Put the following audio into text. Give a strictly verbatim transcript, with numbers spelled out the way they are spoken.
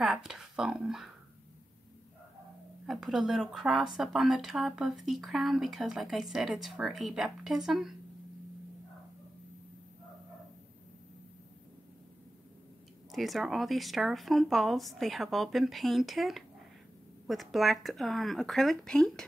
Craft foam. I put a little cross up on the top of the crown because, like I said, it's for a baptism. These are all the styrofoam balls. They have all been painted with black um, acrylic paint.